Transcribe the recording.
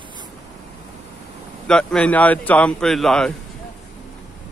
Let me know down below.